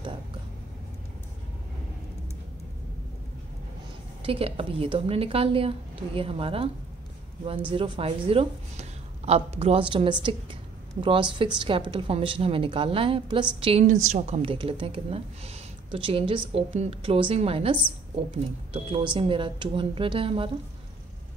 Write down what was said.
है आपका। ठीक है, अब ये तो हमने निकाल लिया, तो ये हमारा 1050। अब gross fixed capital formation हमें निकालना है, plus change in stock हम देख लेते हैं कितना है। तो changes open closing minus opening, तो क्लोजिंग मेरा 200 है हमारा।